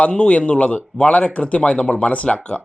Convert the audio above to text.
വന്നു എന്നുള്ളത് വളരെ കൃത്യമായി നമ്മൾ മനസ്സിലാക്കുക.